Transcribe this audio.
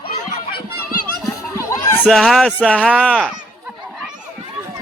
6-6.